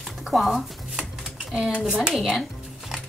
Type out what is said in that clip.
The koala. And the bunny again.